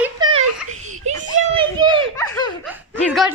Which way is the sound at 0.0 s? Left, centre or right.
Centre.